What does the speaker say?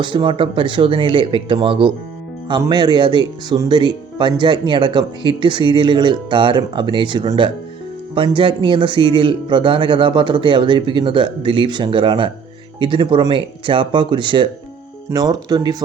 Postmortem പരിശോധനയിലേ വ്യക്തമാകൂ. Ammayariyathe, സുന്ദരി, പഞ്ചാഗ്നി അടക്കം hit സീരിയലുകളിൽ താരം അഭിനയിച്ചിട്ടുണ്ട്. പഞ്ചാഗ്നി എന്ന സീരിയലിൽ പ്രധാന കഥാപാത്രത്തെ അവതരിപ്പിക്കുന്നത് ദിലീപ് ശങ്കറാണ്. ഇതിനു പുറമെ ചാപ്പാക്കുരിശ്, നോർത്ത് 24.